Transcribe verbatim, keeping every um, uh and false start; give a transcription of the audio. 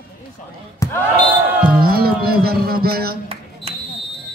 Terlalu melebar nampaknya.